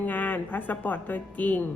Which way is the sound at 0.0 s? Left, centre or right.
Left.